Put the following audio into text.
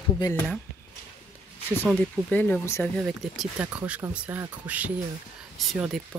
Poubelles là, ce sont des poubelles, vous savez, avec des petites accroches comme ça, accrochées sur des portes.